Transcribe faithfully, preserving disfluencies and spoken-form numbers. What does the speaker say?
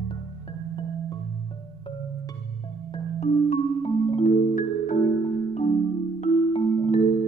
(no speech)